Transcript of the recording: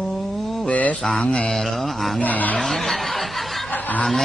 Wis angel, angel. Angel.